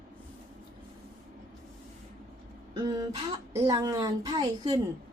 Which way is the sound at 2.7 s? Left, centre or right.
Centre.